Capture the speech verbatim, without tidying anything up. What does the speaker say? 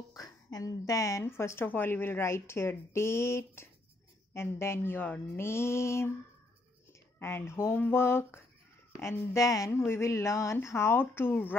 And then first of all you will write here date and then your name and homework, and then we will learn how to write.